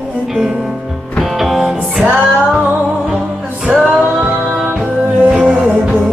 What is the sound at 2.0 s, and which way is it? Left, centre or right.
Music, right.